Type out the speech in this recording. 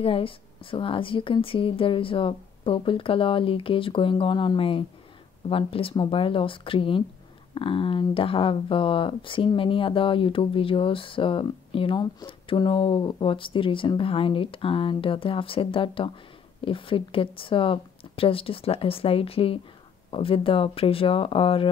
Guys, so as you can see, there is a purple color leakage going on on my OnePlus mobile or screen, and I have seen many other YouTube videos, to know what's the reason behind it, and they have said that if it gets pressed slightly with the pressure or